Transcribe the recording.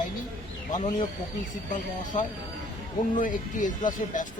মাননীয় কপিল সিব্বল মহাশয় অন্য একটি এজলাসে ব্যস্ত।